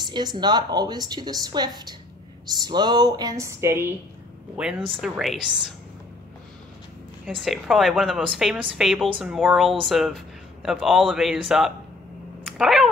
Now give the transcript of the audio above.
Is not always to the swift. Slow and steady wins the race. I say probably one of the most famous fables and morals of all of Aesop. But I